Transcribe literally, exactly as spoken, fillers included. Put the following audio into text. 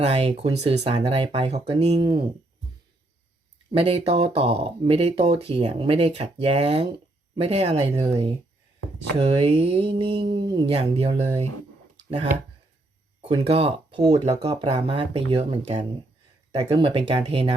อะไร คุณสื่อสารอะไรไปเขาก็นิ่ง ไม่ได้โต้ตอบ ไม่ได้โต้เถียง ไม่ได้ขัดแย้ง ไม่ได้อะไรเลย เฉยนิ่งอย่างเดียวเลยนะคะ คุณก็พูดแล้วก็ปรามาสไปเยอะเหมือนกัน แต่ก็เหมือนเป็นการเทน้ำ